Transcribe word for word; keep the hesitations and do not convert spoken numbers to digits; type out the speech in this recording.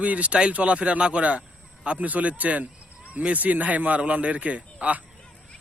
Style চলাফেরা না করা আপনি চলেছেন মেসি, নেইমার, রোনাল্ডোকে। আহ।